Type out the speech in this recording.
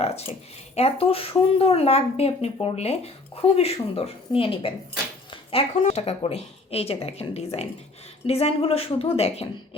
আছে, এত সুন্দর লাগবে আপনি পরলে, খুবই সুন্দর, নিয়ে নেবেন। এখনও টাকা করে। এই যে দেখেন ডিজাইনগুলো শুধু দেখেন।